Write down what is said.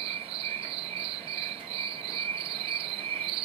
(no speech)